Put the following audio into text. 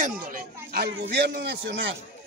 Al gobierno nacional.